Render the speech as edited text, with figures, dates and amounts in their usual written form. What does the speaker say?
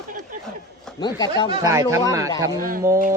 มึงก็ต้อง ถ่ายธรรมะธัมโม